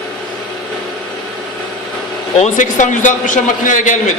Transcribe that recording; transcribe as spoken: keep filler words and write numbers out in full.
on sekiz tam yüz altmışa makineye gelmedi.